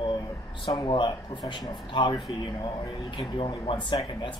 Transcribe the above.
Somewhat professional photography, you know, you can do only 1 second. That's